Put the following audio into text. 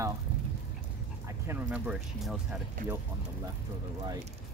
Now, I can't remember if she knows how to heel on the left or the right.